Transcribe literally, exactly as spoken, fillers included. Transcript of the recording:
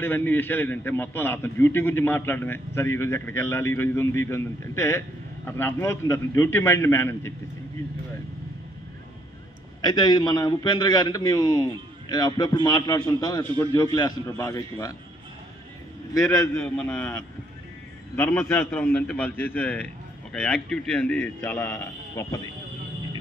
ఇవన్నీ విషయాలు ఏంటంటే మొత్తం అతని డ్యూటీ గురించి మాట్లాడడమే. సరే ఈరోజు ఎక్కడికి వెళ్ళాలి, ఈరోజు ఇది ఉంది ఇది ఉంది అంటే అతను అర్థమవుతుంది అతను duty mind man అని చెప్పేసి. అయితే ఇది మన ఉపేంద్ర గారు అంటే మేము అప్పుడప్పుడు మాట్లాడుతుంటాం, అతను కూడా జోకులు వేస్తుంటారు బాగా ఎక్కువ. వేరే మన ధర్మశాస్త్రం ఉందంటే వాళ్ళు చేసే ఒక యాక్టివిటీ అనేది చాలా గొప్పది.